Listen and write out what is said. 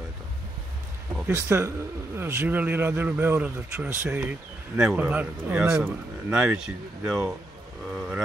Je to. Opet. Vi ste živjeli i radili u Beogradu, čuje se i... Ne u Beogradu. Ja sam najveći deo